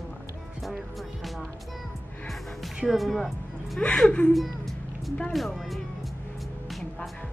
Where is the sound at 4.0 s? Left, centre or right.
Centre.